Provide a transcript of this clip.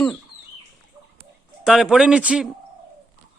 তাহলে পড়ে নিচ্ছি।